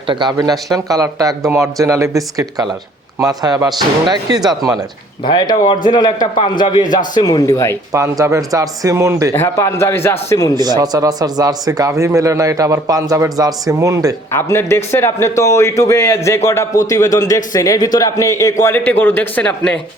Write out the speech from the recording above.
একটা গাভী আসলেন, কালারটা একদম originally biscuit colour, মাথায় আবার শিং নাই, কি জাতমানের? ভাই এটা অরিজিনাল একটা পাঞ্জাবি জার্সি মুন্ডি ভাই। পাঞ্জাবের জার্সি মুন্ডি। হ্যাঁ, পাঞ্জাবি জার্সি মুন্ডি ভাই। সচরাচর জার্সি গাভী মেলে না, এটা আবার পাঞ্জাবের জার্সি মুন্ডি। আপনি দেখছেন, আপনি তো ইউটিউবে যে কটা প্রতিবেদন দেখছেন, এর ভিতরে আপনি এই কোয়ালিটি গরু দেখছেন আপনি?